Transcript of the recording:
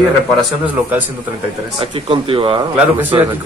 Reparaciones Local 133. Aquí contigo, ¿ah? Claro que sí, aquí.